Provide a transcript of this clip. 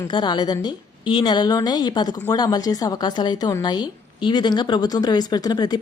ఇంకా రాలేదండి. ఈ నెలలోనే ఈ పథకం కూడా అమలు చేసే అవకాశాలు అయితే ఉన్నాయి. ఈ విధంగా ప్రభుత్వం ప్రవేశపెడుతున్న ప్రతి